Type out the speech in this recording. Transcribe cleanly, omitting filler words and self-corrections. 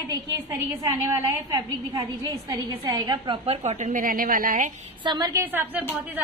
देखिए इस तरीके से आने वाला है। फैब्रिक दिखा दीजिए, इस तरीके से आएगा, प्रॉपर कॉटन में रहने वाला है। समर के हिसाब से बहुत ही।